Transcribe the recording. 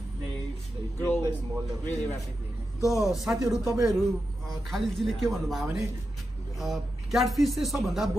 They grow really rapidly. त साथीहरू, तपाईँहरू खालिदजीले के भन्नुभयो भने क्याटफिस चाहिँ सबभन्दा।